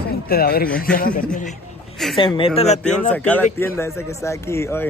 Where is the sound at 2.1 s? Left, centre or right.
Left.